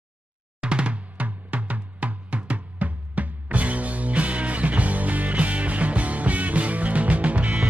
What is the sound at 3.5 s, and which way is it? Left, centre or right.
Music, right.